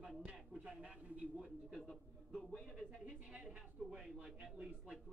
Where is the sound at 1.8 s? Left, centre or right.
Centre.